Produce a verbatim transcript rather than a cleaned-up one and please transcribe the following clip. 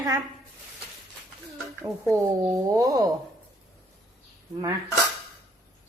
ครับ โอ้โห มา